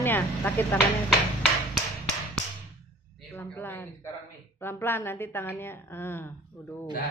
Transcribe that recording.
Ya, sakit tangannya. Pelan-pelan. Pelan-pelan nanti tangannya. Udah.